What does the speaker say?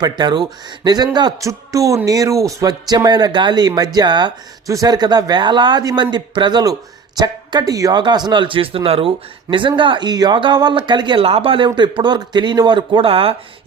పట్టారు. నిజంగా చుట్టూ నీరు, స్వచ్ఛమైన గాలి మధ్య చూశారు కదా, వేలాది మంది ప్రజలు చక్కటి యోగాసనాలు చేస్తున్నారు. నిజంగా ఈ యోగా వల్ల కలిగే లాభాలు ఏమిటో ఇప్పటివరకు తెలియని వారు కూడా.